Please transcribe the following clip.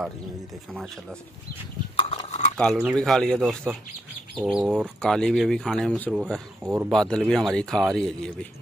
रही हैं जी, देखें माशाल्लाह से। कालू ने भी खा लिया दोस्तों, और काली भी अभी खाने में मसरूफ़ है, और बादल भी हमारी खा रही है जी अभी।